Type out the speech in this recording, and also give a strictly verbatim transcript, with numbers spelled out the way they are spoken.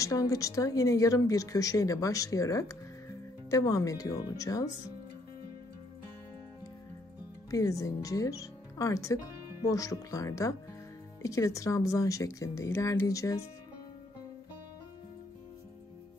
Başlangıçta yine yarım bir köşeyle başlayarak devam ediyor olacağız. Bir zincir, artık boşluklarda ikili trabzan şeklinde ilerleyeceğiz.